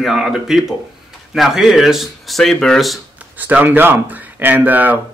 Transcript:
On other people. Now here's Sayber's stun gun, and